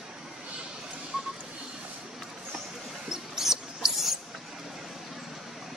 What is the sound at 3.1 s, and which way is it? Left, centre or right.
Mouse, centre.